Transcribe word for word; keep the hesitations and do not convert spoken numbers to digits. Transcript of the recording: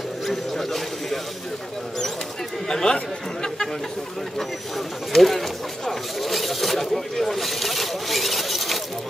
Ein was?